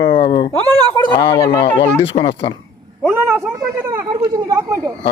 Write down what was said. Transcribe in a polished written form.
రమ్మను నా కొడుకు. వాళ్ళని తీసుకొని వస్తాను. 2.5 సంవత్సరాల క్రితం నా కాడికి వచ్చింది డాక్యుమెంట్.